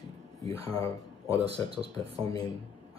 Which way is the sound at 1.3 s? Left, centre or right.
Right.